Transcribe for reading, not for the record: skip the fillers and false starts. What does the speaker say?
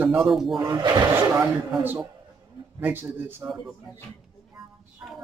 Another word to describe your pencil makes it it's not a real pencil.